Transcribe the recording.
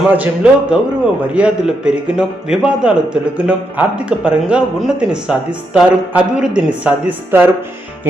సమాజంలో గౌరవ మర్యాదలు పెరిగిన, వివాదాలు తొలగున, ఆర్థిక పరంగా ఉన్నతిని సాధిస్తారు, అభివృద్ధిని సాధిస్తారు.